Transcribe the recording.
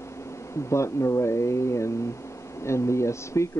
button array and the speaker.